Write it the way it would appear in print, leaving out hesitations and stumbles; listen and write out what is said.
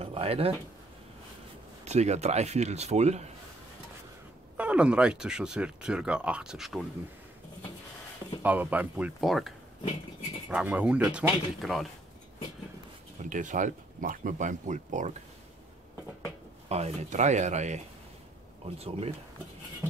Weiter, circa drei Viertels voll. Ja, dann reicht es schon circa 18 Stunden. Aber beim Pulled Pork brauchen wir 120 Grad. Und deshalb macht man beim Pulled Pork eine Dreierreihe. Und somit